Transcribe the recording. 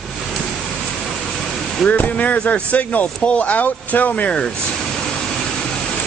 Rear view mirrors are signal, pull out tow mirrors.